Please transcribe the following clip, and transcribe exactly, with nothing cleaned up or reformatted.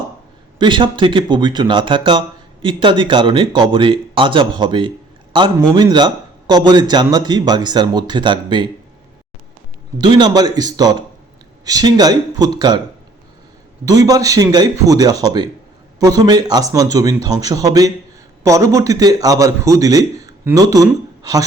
পেশাব থেকে পবিত্র না থাকা ইত্যাদি কারণে কবরে আজাব হবে, আর মুমিনরা কবরে জান্নাতি বাগিচার মধ্যে থাকবে। দুই নম্বর স্তর, সিংগায় ফুৎকার। দুইবার সিংগায় ফু দেওয়া হবে। প্রথমে আসমান জমিন ধ্বংস হবে, পরবর্তীতে আবার ফু দিলে নতুন।